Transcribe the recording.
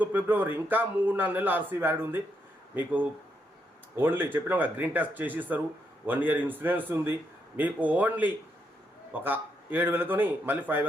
ఫిబ్రవరి, ఇంకా 3-4 నెలలు RC valid ఉంది. మీకు ఓన్లీ చెప్పినా గ్రీన్ ట్యాక్స్ చేసిస్తారు. 1 ఇయర్ ఇన్సూరెన్స్ ఉంది. మీకు ఓన్లీ ఒక 7,000తోని మళ్ళీ 5.